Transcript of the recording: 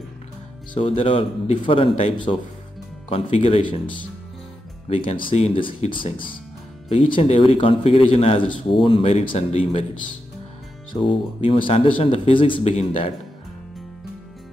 So there are different types of configurations we can see in this heatsinks. So each and every configuration has its own merits and demerits. So we must understand the physics behind that.